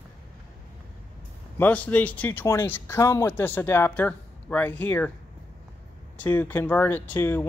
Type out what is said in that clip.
Most of these 220s come with this adapter right here to convert it to